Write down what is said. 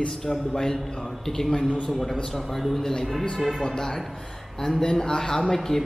Disturbed while taking my notes or whatever stuff I do in the library. So for that, and then I have my cable.